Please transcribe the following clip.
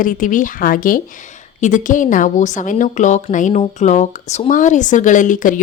ಕರಿತೀವಿ. ಹಾಗೆ ಇದಕ್ಕೆ ನಾವು 7 o'clock, 9 o'clock ಸುಮಾರು ಹೆಸರುಗಳಲ್ಲಿ ಕರೆಯೋ.